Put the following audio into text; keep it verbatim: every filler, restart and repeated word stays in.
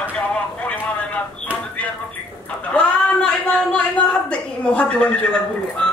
Waa noo imo, noo imo, hadda imo, hadda waan joogaa guriga.